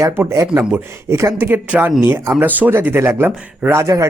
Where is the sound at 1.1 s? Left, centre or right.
Right.